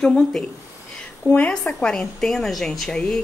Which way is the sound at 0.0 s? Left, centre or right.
Centre.